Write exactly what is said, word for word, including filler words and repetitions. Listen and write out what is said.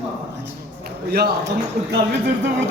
Ya adamın kalbi durdu burada.